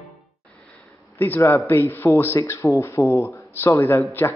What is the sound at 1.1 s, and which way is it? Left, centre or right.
A man's voice, left.